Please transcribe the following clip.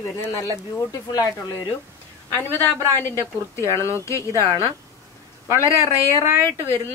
വരുന്നത് നല്ല ബ്യൂട്ടിഫുൾ ആയിട്ടുള്ളൊരു അൻവിത ബ്രാൻഡിന്റെ കുർത്തിയാണ്. നോക്കി, ഇതാണ് വളരെ റെയറായിട്ട് വരുന്ന.